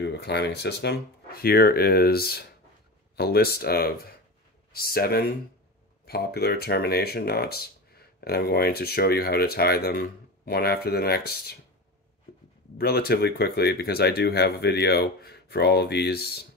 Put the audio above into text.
A climbing system. Here is a list of 7 popular termination knots, and I'm going to show you how to tie them one after the next relatively quickly because I do have a video for all of these.